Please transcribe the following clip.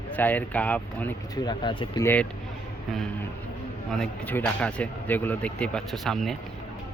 চায়ের কাপ অনেক কিছুই রাখা আছে, প্লেট অনেক কিছুই রাখা আছে, যেগুলো দেখতেই পাচ্ছ সামনে।